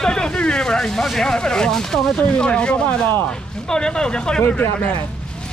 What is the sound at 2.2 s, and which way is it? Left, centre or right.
Speech, left.